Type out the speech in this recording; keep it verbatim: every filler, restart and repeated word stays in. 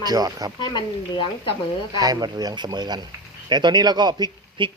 ยอดครับ ให้มันเหลืองเสมอกัน ให้มันเหลืองเสมอกัน แต่ตอนนี้เราก็พลิกพลิก